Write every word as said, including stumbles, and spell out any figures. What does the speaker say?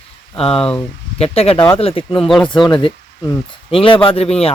ஆஹ் கெட்ட கெட்ட வார்த்தையில் திட்டணும் போல் தோணுது. ம், நீங்களே பார்த்துருப்பீங்க.